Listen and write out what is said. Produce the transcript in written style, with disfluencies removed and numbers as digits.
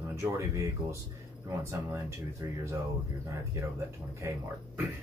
The majority of vehicles, if you want something 2 or 3 years old, you're going to have to get over that 20K mark.